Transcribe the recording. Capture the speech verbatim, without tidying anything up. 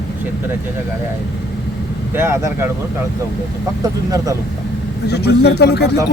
शेतकऱ्याच्या ज्या गाड्या आहेत त्या आधार कार्डवर काढत जाऊ द्यायच्या, फक्त जुन्नर तालुका. म्हणजे जुन्नर तालुक्यातली.